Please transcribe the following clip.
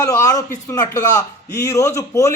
ఆరోపిస్తున్నట్లుగా ఈరోజు.